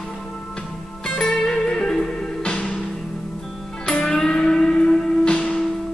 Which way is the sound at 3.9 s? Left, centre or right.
Left.